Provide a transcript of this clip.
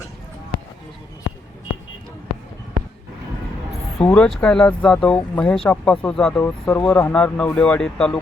सूरज कैलास जाधव, महेश अप्पासो जाधव, सर्व राहणार नवलेवाडी, तालुका.